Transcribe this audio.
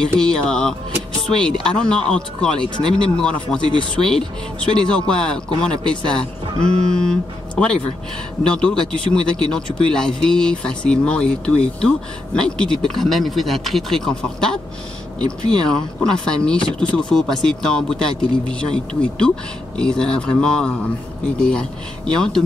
Suede, I don't know how to call it. Nayebi nde en français de suede. Suede eza quoi, comment on appelle ça? Whatever. Donc toluka tissu moko eza ke non, tu peux laver facilement et tout et tout, mais qui peux quand même, il faut être très très confortable. Et puis pour la famille surtout, il faut passer le temps beauté à la télévision et tout et tout, et c'est vraiment idéal. Yango.